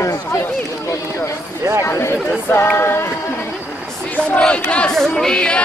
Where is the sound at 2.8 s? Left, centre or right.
Left.